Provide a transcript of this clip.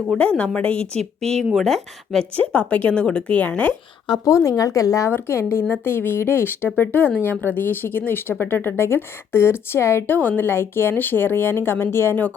കൂടെ നമ്മുടെ ഈ ചിപ്പിയും കൂടെ വെച്ച് പപ്പയ്ക്കൊന്ന് കൊടുക്കുകയാണ്. അപ്പോൾ നിങ്ങൾക്കെല്ലാവർക്കും എന്റെ ഇന്നത്തെ ഈ വീഡിയോ ഇഷ്ടപ്പെട്ടു എന്ന് ഞാൻ പ്രതീക്ഷിക്കുന്നു. ഇഷ്ടപ്പെട്ടിട്ടുണ്ടെങ്കിൽ തീർച്ചയായിട്ടും ഒന്ന് ലൈക്ക് ചെയ്യാനും ഷെയർ ചെയ്യാനും കമൻറ്റ് ചെയ്യാനും ഒക്കെ.